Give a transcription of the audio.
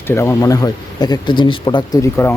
আমার মনে হয় এক একটা জিনিস প্রোডাক্ট তৈরি করা।